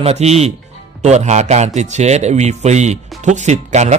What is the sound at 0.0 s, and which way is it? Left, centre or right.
A man's voice, right.